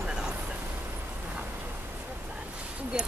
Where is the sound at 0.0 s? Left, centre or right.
Centre.